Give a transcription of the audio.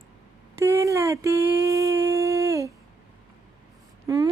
ตื่นละติ